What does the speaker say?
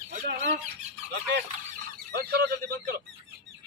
बंद करो, जल्दी बंद करो।